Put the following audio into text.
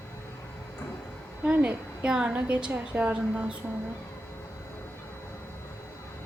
Yani yarına geçer, yarından sonra.